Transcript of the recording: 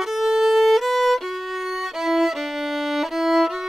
(no speech)